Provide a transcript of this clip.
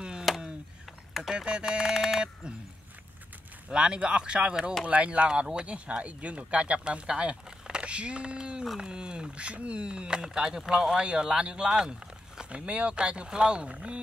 តែតែតែឡាននេះវាអស់ខ្យល់វារកកន្លែងឡើងអត់រួចទេហើយយើងក៏កាយចាប់ដើមកាយឈឺកាយធ្វើផ្លូវឲ្យឡានយើងឡើងមេកាយធ្វើផ្លូវ។